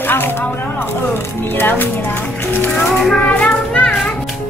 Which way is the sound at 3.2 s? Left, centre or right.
Left.